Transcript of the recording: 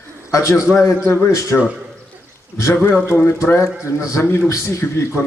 А чи знаєте ви, що вже виготовлені проекти на заміну всіх вікон?